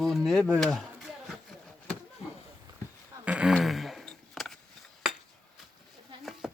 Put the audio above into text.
Bu niye böyle?